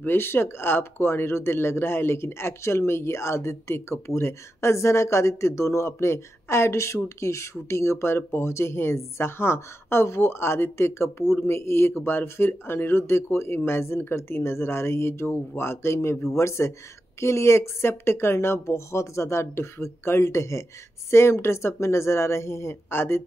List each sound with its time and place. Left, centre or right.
0.0 s speech: left